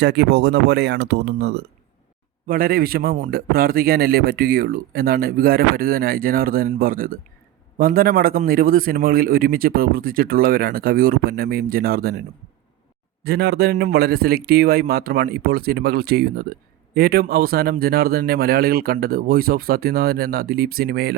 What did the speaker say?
പോകുന്ന പോലെയാണ് തോന്നുന്നത്. വളരെ വിഷമമുണ്ട്. പ്രാർത്ഥിക്കാനല്ലേ പറ്റുകയുള്ളൂ എന്നാണ് വികാരഭരിതനായി ജനാർദ്ദനൻ പറഞ്ഞത്. വന്ദനമടക്കം നിരവധി സിനിമകളിൽ ഒരുമിച്ച് പ്രവർത്തിച്ചിട്ടുള്ളവരാണ് കവിയൂർ പൊന്നമ്മയും ജനാർദ്ദനനും. ജനാർദ്ദനനും വളരെ സെലക്റ്റീവായി മാത്രമാണ് ഇപ്പോൾ സിനിമകൾ ചെയ്യുന്നത്. ഏറ്റവും അവസാനം ജനാർദ്ദനനെ മലയാളികൾ കണ്ടത് വോയിസ് ഓഫ് സത്യനാഥൻ എന്ന ദിലീപ് സിനിമയിലാണ്.